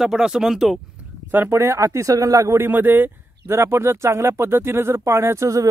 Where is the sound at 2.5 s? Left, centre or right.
Right.